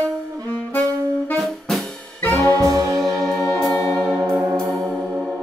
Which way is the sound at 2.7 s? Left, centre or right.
Right.